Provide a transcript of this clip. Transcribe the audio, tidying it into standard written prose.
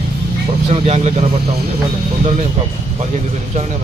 Professional గ్యాంగ్లకు కనబడతా ఉంది. వాళ్ళు తొందరనే ఒక 15-20 నిమిషాలనే.